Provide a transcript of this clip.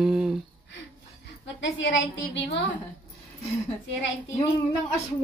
Ba't nasira yung TV mo? Sira yung TV? Yung nang aswang.